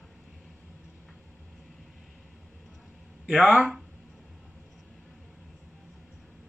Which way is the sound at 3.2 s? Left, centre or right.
Centre.